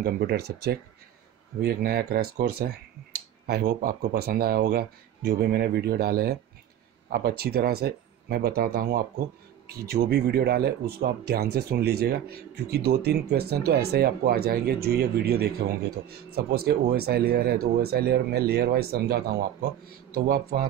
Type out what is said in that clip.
Computer subject. अभी एक नया क्रैश कोर्स है। I hope आपको पसंद आया होगा जो भी मैंने वीडियो डाले हैं। आप अच्छी तरह से, मैं बताता हूँ आपको कि जो भी वीडियो डाले उसको आप ध्यान से सुन लीजिएगा, क्योंकि 2-3 क्वेश्चन तो ऐसे ही आपको आ जाएंगे जो ये वीडियो देखे होंगे। तो सपोज़ के OSI layer है, तो OSI layer मैं लेयर वाइज समझाता हूँ आपको, तो वो आप वहाँ।